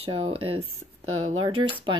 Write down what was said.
Show is the larger sponge.